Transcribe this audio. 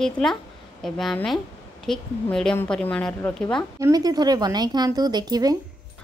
ଯାଇଥିଲା। ଏବେ ଆମେ ଠିକ୍ ମିଡ଼ିୟମ୍ ପରିମାଣରେ ରଖିବା। ଏମିତି ଥରେ ବନାଇ ଖାଆନ୍ତୁ, ଦେଖିବେ।